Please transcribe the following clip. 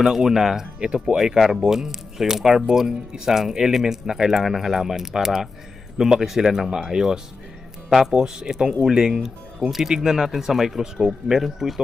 Unang-una, ito po ay carbon. So yung carbon, isang element na kailangan ng halaman para lumaki sila ng maayos. Tapos itong uling, kung titignan natin sa microscope, meron po ito.